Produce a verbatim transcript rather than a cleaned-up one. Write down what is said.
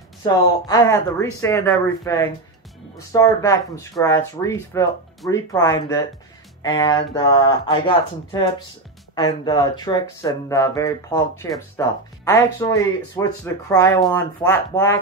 So I had to resand everything, start back from scratch, refill, reprimed it, and uh, I got some tips and uh, tricks and uh, very PogChamp stuff. I actually switched to Kryolan Flat Black.